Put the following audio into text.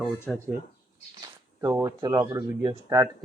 ઓછા છે. તો ચલો, આપણે વીડિયો સ્ટાર્ટ.